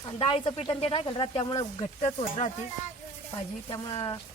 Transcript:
आणि डाळीचं पीठ आणि ते टाकेल राहत, त्यामुळं घट्टच होत राहते भाजी, त्यामुळं.